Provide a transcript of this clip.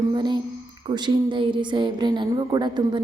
ತುಂಬಾ ಖುಷಿಯಿಂದ ಇರಿ ಸಾಹೇಬ್ರೆ, ನನಗೂ ಕೂಡ ತುಂಬಾ.